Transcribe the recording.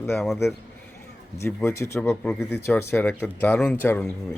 আমাদের জীববৈচিত্র্য বা প্রকৃতি চর্চার একটা দারুণ চারণভূমি।